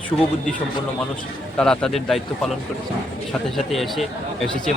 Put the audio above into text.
শুভবুদ্ধি সম্পন্ন মানুষ, তারা তাদের দায়িত্ব পালন করেছে, সাথে সাথে এসেছে।